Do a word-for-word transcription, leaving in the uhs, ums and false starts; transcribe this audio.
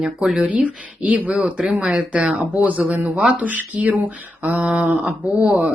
Кольорів, і ви отримаєте або зеленувату шкіру, або